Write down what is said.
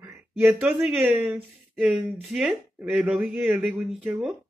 Y entonces en 100, lo dije el Lego Ninjago.